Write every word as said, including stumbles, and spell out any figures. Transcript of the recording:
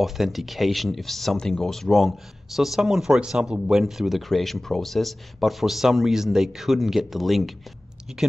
Authentication if something goes wrong. So someone, for example, went through the creation process, but for some reason they couldn't get the link. You can